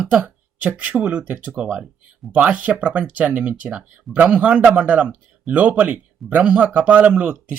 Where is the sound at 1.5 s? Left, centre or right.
Centre.